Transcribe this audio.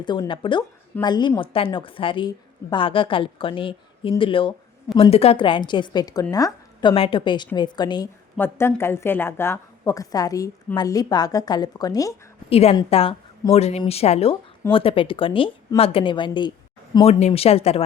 ఉన్నప్పుడు మళ్ళీ మొత్తాన్ని ఒకసారి బాగా కలుపుకొని ఇందులో ముందుగా గ్రైండ్ చేసి పెట్టుకున్న టొమాటో పేస్ట్ని వేసుకొని మొత్తం కలిసేలాగా ఒకసారి మళ్ళీ బాగా కలుపుకొని ఇదంతా 3 నిమిషాలు మూత పెట్టుకొని మగ్గనివ్వండి. 3 నిమిషాల తర్వాత.